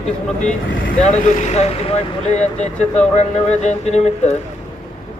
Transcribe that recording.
स्मृती ज्ञानज्योती सावित्रीबाई फुले यांच्या 194व्या जयंतीनिमित्त.